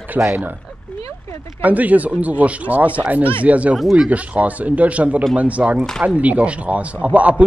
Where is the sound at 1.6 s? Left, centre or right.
Right.